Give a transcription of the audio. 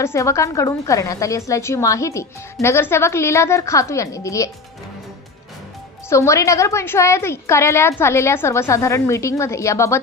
नगरसेवकांकडून करण्यात आली असल्याची माहिती नगरसेवक लीलाधर खातू यांनी दिली आहे. सोमवारी नगरपंचायत कार्यालयात झालेल्या सर्वसाधारण मीटिंगमध्ये याबाबत.